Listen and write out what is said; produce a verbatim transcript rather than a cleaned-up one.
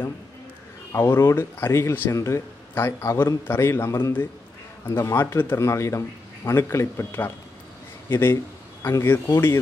அவரோடு அருகில் சென்று அவரும் தரையில் அமர்ந்து அந்த மாற்றுத்திறனாளியிடம் மனுக்களை பெற்றார். இதை அங்கு கூடி.